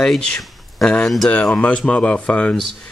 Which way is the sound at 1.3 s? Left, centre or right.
Centre.